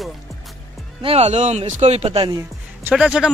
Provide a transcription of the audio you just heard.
नहीं मालूम, इसको भी पता नहीं है। छोटा छोटा।